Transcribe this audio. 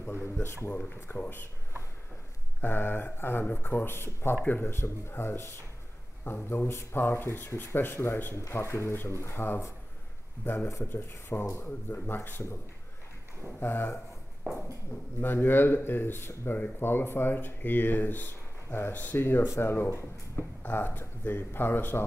In this world, of course. And of course, populism has, and those parties who specialize in populism have benefited from the maximum. Manuel is very qualified. He is a senior fellow at the Paris.